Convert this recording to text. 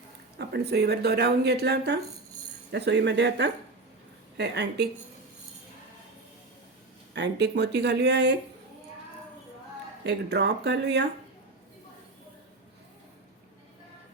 आपण सुईवर दोरा लावून घेतला होता. त्या सुईमध्ये आता हे अँटिक मोती घालूया, एक एक ड्रॉप घालूया.